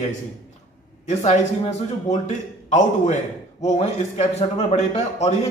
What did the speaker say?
IC. इस IC में से जो वोल्टेज आउट हुए हैं वो हुए इस कैपेसिटर पर बड़े पे, और ये।